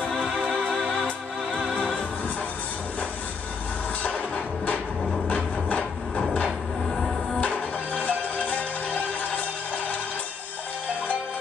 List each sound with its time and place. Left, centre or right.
0.2 s music: right
5.3 s a sound: left
6.9 s music: centre
7.3 s music: left